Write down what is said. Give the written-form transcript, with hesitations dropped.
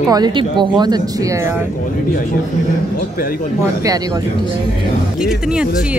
Quality बहुत अच्छी है यार, क्वालिटी आई है, बहुत प्यारी क्वालिटी, बहुत प्यारी क्वालिटी है। ये कितनी अच्छी।